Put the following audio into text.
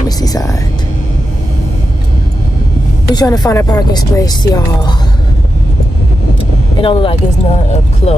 Pharmacy side. We're trying to find a parking space, y'all. It don't look like it's none up close.